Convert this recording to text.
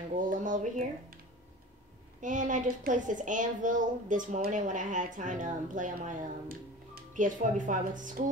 Golem over here. And I just placed this anvil this morning when I had time to play on my PS4 before I went to school.